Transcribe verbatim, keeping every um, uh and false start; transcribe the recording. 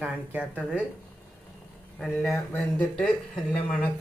കാണിക്കാത്തത്. നല്ല വെന്തിട്ട് നല്ല മണ.